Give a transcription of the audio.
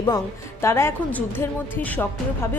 এবং তারা এখন যুদ্ধের মধ্যে সক্রিয়ভাবে।